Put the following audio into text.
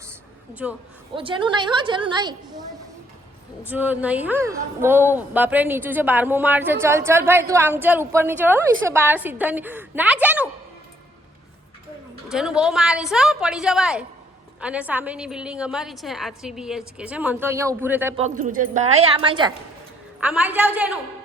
જો, ઓ જેનું નહીં હો, જેનું નહીં, જો નહીં. હા, બહુ બાપરે નીચું છે, 12મો માળ છે. ચલ ચલ ભાઈ, તું આમ ચાલ, ઉપર નહીં ચડો નીચે બહાર સીધા ના. જેનું, જેનું બહુ મારીશ હો, પડી જવાય. અને સામેની બિલ્ડિંગ અમારી છે. આ 3 BHK છે. મને તો અહીંયા ઊભું રહેતા પગ ધ્રુજે જ. ભાઈ, આમ આવી જા, આમ આવી જાવ જેનું.